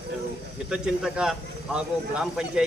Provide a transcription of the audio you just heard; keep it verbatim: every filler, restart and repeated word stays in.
ಹಿತಚಿಂತಕ ಹಾಗೂ ಗ್ರಾಮ ಪಂಚಾಯತ್.